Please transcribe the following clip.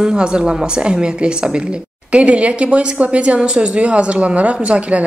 Hazırlanması əhəmiyyətli hesab edilib. Qeyd eləyək ki, bu ensiklopediyanın sözlüyü hazırlanaraq müzakirələrdən